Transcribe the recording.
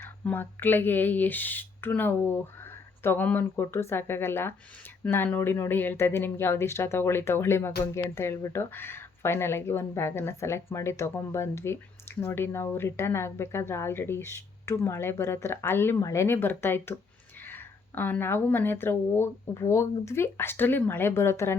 ಮಕ್ಕಳಿಗೆ ಎಷ್ಟು ನಾವು ತೊಗೊಂಬಂದು ಕೊಟ್ಟರು ಸಾಕಾಗಲ್ಲ. ನಾನು ನೋಡಿ ನೋಡಿ ಹೇಳ್ತಾಯಿದ್ದೆ, ನಿಮ್ಗೆ ಯಾವ್ದು ಇಷ್ಟ ತೊಗೊಳ್ಳಿ ತೊಗೊಳ್ಳಿ ಮಗಂಗೆ ಅಂತ ಹೇಳ್ಬಿಟ್ಟು. ಫೈನಲಾಗಿ ಒಂದು ಬ್ಯಾಗನ್ನು ಸೆಲೆಕ್ಟ್ ಮಾಡಿ ತೊಗೊಂಬಂದ್ವಿ. ನೋಡಿ, ನಾವು ರಿಟರ್ನ್ ಆಗಬೇಕಾದ್ರೆ ಆಲ್ರೆಡಿ ಎಷ್ಟು ಮಳೆ ಬರೋ ಥರ, ಅಲ್ಲಿ ಮಳೆನೇ ಬರ್ತಾಯಿತ್ತು. ನಾವು ಮನೆ ಹತ್ರ ಹೋದ್ವಿ, ಅಷ್ಟರಲ್ಲಿ ಮಳೆ ಬರೋ ಥರ.